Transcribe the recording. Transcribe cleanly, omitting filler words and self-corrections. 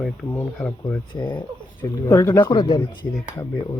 একটু মন খারাপ করেছে। একটু না করে দেন। ছিঁড়ে খাবে।